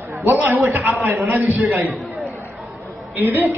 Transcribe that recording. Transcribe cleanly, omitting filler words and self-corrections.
Wallaahi way ka cararayaan, anaa idiin sheegaayo idinka.